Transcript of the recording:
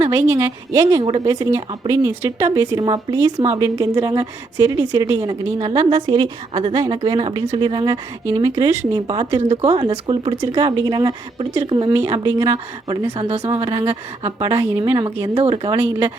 வைங்கங்க, ஏங்க என் கூட பேசுகிறீங்க அப்படின்னு நீ ஸ்ட்ரிக்டாக பேசிடுமா ப்ளீஸ்மா அப்படின்னு கெஞ்சுறாங்க. சரிடி சரிடி, எனக்கு நீ நல்லா இருந்தால் சரி, அதுதான் எனக்கு வேணும் அப்படின்னு சொல்லிடுறாங்க. இனிமேல் கிரிஷ் நீ பார்த்து இருந்துக்கோ, அந்த ஸ்கூல் பிடிச்சிருக்கா அப்படிங்கிறாங்க. பிடிச்சிருக்கு மம்மி அப்படிங்கிறான். உடனே சந்தோஷமாக வர்றாங்க. அப்பாடா, இனிமேல் நமக்கு எந்த ஒரு கவலையும் இல்லை.